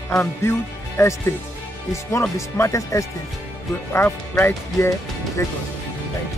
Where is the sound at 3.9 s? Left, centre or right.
Left.